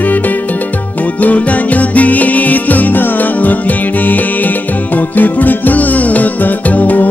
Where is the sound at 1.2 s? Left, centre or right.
Left.